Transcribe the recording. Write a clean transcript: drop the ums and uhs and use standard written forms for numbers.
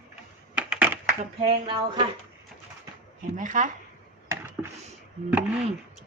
กำแพงเราค่ะ เห็นไหมคะ